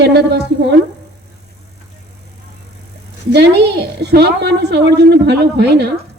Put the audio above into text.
জান্নাতবাসী হন। জানি সব মানুষ সবার জন্য ভালো হয় না।